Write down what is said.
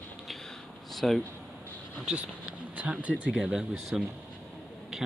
So I've just tapped it together with some.